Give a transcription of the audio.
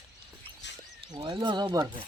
ઓયલો જબર છે.